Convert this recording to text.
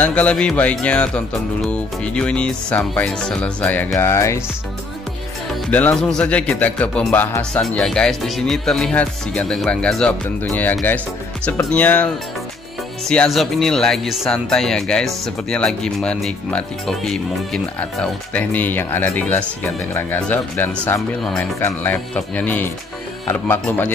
Alangkah lebih baiknya tonton dulu video ini sampai selesai ya guys. Dan langsung saja kita ke pembahasan ya guys. Di sini terlihat si ganteng Rangga Azof tentunya ya guys. Sepertinya si Azof ini lagi santai ya guys. Sepertinya lagi menikmati kopi mungkin atau teh nih yang ada di gelas si ganteng Rangga Azof, dan sambil memainkan laptopnya nih. Harap maklum aja.